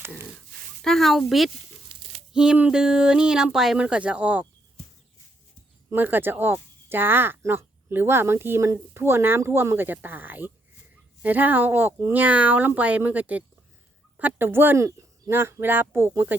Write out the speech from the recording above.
ถ้าเฮาบิด ฮิมดือนี่ล้ำไปมันก็จะออก จ๊าเนาะ หรือว่าบางทีมันทั่วน้ำท่วมมันก็จะต๋าย แต่ถ้าเฮาออกยาวล้ำไปมันก็จะพัดตะเวิ้นเนาะ เวลาปลูกมันก็